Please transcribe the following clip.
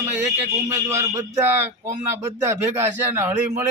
એક એક ઉમેદવાર બધા કોમના બધા ભેગા છે અને હળી મળી.